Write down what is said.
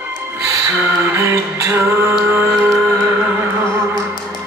Zubidoo.